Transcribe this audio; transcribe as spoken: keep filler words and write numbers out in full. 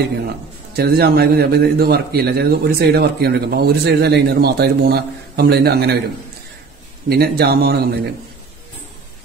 ചിലത് ജാമായിരിക്കും, ചിലപ്പോൾ ഇത് ഇത് വർക്ക് ചെയ്യില്ല, ചിലത് ഒരു സൈഡ് വർക്ക് ചെയ്യാണ്ടിരിക്കും. അപ്പോൾ ഒരു സൈഡിലെ ലൈനർ മാത്രമായിട്ട് പോണ കംപ്ലൈൻറ്റ് അങ്ങനെ വരും. പിന്നെ ജാമാവണ കംപ്ലൈൻറ്റ്.